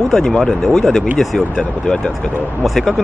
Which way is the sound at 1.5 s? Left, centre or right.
Centre.